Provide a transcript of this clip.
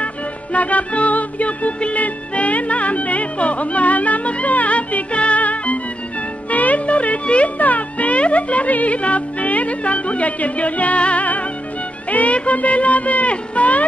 Να αγαπώ δυο κούκλες δεν αντέχω, μάνα μ' χάθηκα. Θέλω ρετσίτα, φέρε κλαρίνα, φέρε σαντούρια και βιολιά. Έχω πελάδες.